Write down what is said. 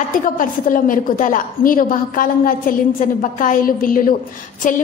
ఆర్థిక పరిస్థితుల్లో మెరుగుదల. మీరు బహుకాలంగా చెల్లించని బకాయిలు, బిల్లులు.